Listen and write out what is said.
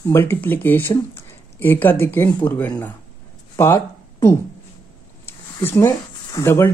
Multiplication एकाधिकेन पूर्वेण part 2। इसमें double.